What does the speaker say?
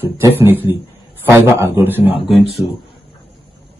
So definitely Fiverr algorithm are going to